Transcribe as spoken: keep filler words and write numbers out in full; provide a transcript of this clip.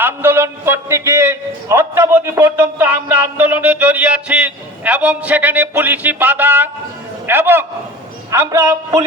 আন্দোলন করতে গিয়ে অদ্যাবধি পর্যন্ত আমরা আন্দোলনে জড়িয়ে আছি এবং সেখানে পুলিশি বাধা এবং আমরা পুলিশ।